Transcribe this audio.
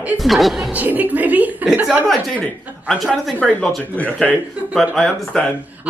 It's unhygienic, maybe. It's unhygienic. I'm trying to think very logically, okay? But I understand.